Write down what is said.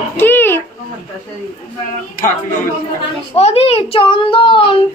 কি ওদি চন্দন।